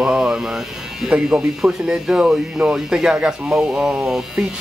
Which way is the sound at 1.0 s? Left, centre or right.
Centre.